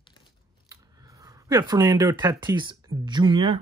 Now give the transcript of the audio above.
We got Fernando Tatis Jr.